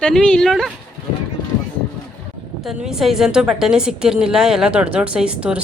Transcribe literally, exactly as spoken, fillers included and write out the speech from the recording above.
ತನ್ವಿ, ಇಲ್ಲಿ ನೋಡು. ತನ್ವಿ ಸೈಜ್ ಅಂತೂ ಬಟ್ಟೆನೇ ಸಿಗ್ತಿರ್ಲಿಲ್ಲ, ಎಲ್ಲ ದೊಡ್ಡ ದೊಡ್ಡ ಸೈಜ್ ತೋರಿಸ್.